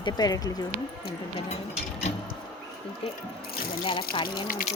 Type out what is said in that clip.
పెరట్లు చూడండి ఎంత ఉంటున్నారు. ఇంతే, ఇవన్నీ అలా ఖాళీగానే ఉంటాయి.